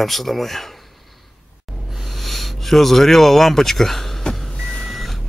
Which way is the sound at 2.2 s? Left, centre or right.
Centre.